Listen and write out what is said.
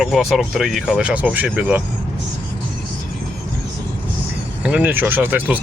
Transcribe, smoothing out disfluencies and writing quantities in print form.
42-43 їхали, зараз взагалі біда. Ну нічого, зараз десь тут.